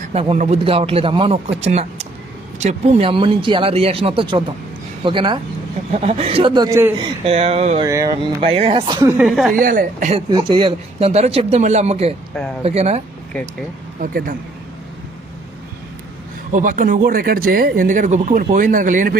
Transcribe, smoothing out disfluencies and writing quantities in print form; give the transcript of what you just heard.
నాకు ఉండబుద్ధి కావట్లేదు అమ్మ, నువ్వు ఒక చిన్న చెప్పు, మీ అమ్మ నుంచి ఎలా రియాక్షన్ వస్తుందో చూద్దాం, ఓకేనా? చూద్దాం, చెయ్యి. భయం వేస్తుంది. చెయ్యాలి, చెయ్యాలి. దాని తర్వాత చెప్దాం మళ్ళీ అమ్మకి, ఓకేనా? Okay. Okay, దాన్ని ఓ పక్క నువ్వు కూడా రికార్డ్ చేయి, ఎందుకంటే గుబుక్కు పోయింది నాకు లేని.